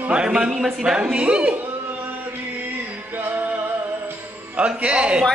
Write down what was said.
Ada Mami masih Mami. Okey.